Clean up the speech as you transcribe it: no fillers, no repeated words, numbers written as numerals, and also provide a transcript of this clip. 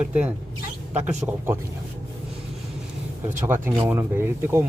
땐 닦을 수가 없거든요. 그래서 저 같은 경우는 매일 뜨거운